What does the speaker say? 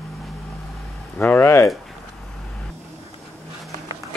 All right.